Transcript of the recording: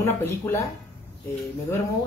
Una película, me duermo.